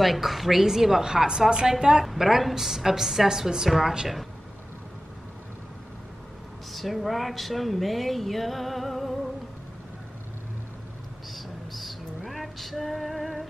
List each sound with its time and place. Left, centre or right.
0.0 s a woman's voice: centre
6.7 s speech: centre
11.3 s vehicle: centre
12.3 s female singing: centre